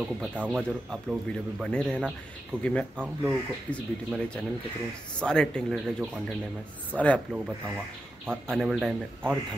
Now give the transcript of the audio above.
को बताऊंगा जरूर। आप लोग वीडियो पे बने रहना, क्योंकि मैं आप लोगों को इस वीडियो मेरे चैनल के थ्रू सारे टेक रिलेटेड जो कंटेंट है मैं सारे आप लोगों को बताऊंगा और आने वाले टाइम में और।